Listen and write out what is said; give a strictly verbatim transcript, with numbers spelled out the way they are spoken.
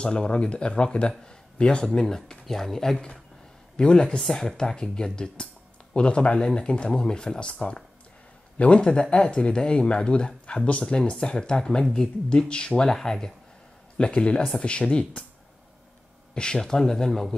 لو الراجل الراقي ده بياخد منك يعني اجر، بيقول لك السحر بتاعك اتجدد، وده طبعا لأنك انت مهمل في الأذكار. لو انت دققت لدقايق معدودة هتبص تلاقي ان السحر بتاعك ما اتجددش ولا حاجة، لكن للأسف الشديد الشيطان لازال موجود.